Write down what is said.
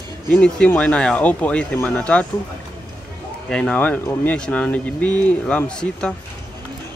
Hii ni simu aina ya Oppo A83 ya ina 128 GB, RAM 6.